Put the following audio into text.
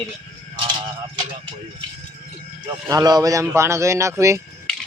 હાલો, હવે બધા પાણા ધોઈ નાખવી.